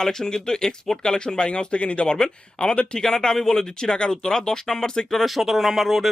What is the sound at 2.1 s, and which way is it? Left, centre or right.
Speech, left.